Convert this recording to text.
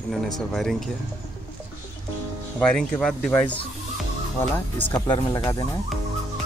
इन्होंने सब वायरिंग किया। वायरिंग के बाद डिवाइस वाला इस कपलर में लगा देना है।